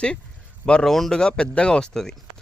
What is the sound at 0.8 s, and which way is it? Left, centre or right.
Speech, centre.